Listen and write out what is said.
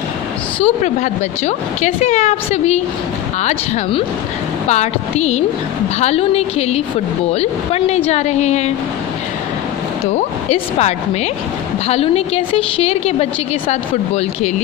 सुप्रभात बच्चों, कैसे हैं आप सभी? आज हम पाठ 3 भालू ने खेली फुटबॉल पढ़ने जा रहे हैं। तो इस पाठ में भालू ने कैसे शेर के बच्चे के साथ फुटबॉल खेली।